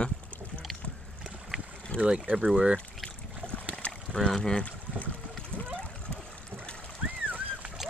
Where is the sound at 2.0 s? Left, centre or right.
Right.